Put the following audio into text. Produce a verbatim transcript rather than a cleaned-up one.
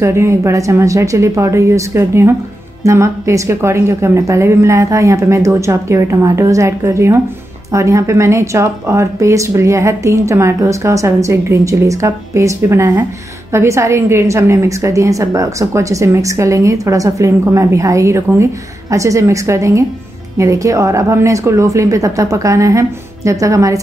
कर रही हूँ, एक बड़ा चम्मच red chilli powder use कर रही हूँ, नमक टेस्ट के अकॉर्डिंग क्योंकि हमने पहले भी मिलाया था। यहाँ पे मैं दो चॉप किए हुए टमाटोज ऐड कर रही हूँ और यहाँ पे मैंने चॉप और पेस्ट लिया है तीन टमाटोज़ का और सेवन से eight green chillies का पेस्ट भी बनाया है। अभी सारे इंग्रेडिएंट्स हमने मिक्स कर दिए हैं, सब सबको अच्छे से मिक्स कर लेंगे। थोड़ा सा फ्लेम को मैं अभी हाई ही रखूँगी, अच्छे से मिक्स कर देंगे। ये देखिए, और अब हमने इसको लो फ्लेम पे तब तक पकाना है जब तक हमारे।